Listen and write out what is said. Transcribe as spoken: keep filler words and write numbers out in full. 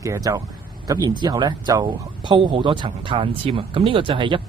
嘅就咁，然之後咧就鋪好多層碳纖啊。咁呢個就係一。